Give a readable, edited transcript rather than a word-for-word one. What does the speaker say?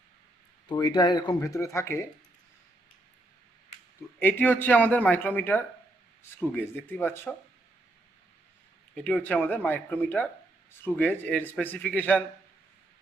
তো এটা এরকম ভেতরে থাকে। তো এটি হচ্ছে আমাদের micrometer screw gauge, দেখতেই পাচ্ছ, এটি হচ্ছে আমাদের micrometer screw gauge. এর স্পেসিফিকেশান।